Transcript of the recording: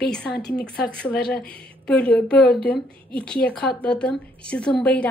5 santimlik saksıları böldüm. İkiye katladım. Zımbayla.